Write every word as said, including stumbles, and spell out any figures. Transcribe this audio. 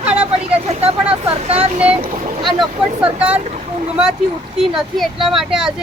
ખાડા પડી ગયા છતાં પણ આ સરકારને, આ નફ્ફટ સરકાર ઊંઘમાંથી ઉઠતી નથી. એટલા માટે આજે.